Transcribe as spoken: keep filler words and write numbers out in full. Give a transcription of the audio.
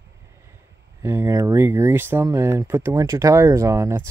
I'm gonna re-grease them and put the winter tires on. That's